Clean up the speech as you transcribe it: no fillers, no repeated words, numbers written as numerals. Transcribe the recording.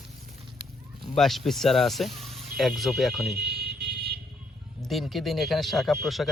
22 piece চারা আছে এক ঝোপে এখনই। দিনকে দিন এখানে শাখা প্রশাখা।